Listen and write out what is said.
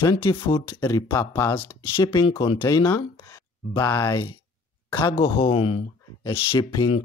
20-foot repurposed shipping container by Cargohome, a shipping